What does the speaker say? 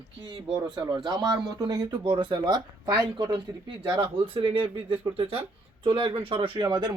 কি বড় সালোয়ার, জামার মতনই কিন্তু বড় salwar, fine cotton three piece. যারা হোলসেলে নিয়ে বিজনেস করতে চান চলে আসবেন সরাসরি আমাদের।